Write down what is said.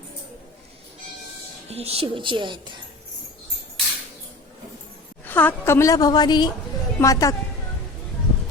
हे शिवजी आहेत. हा कमला भवानी माता.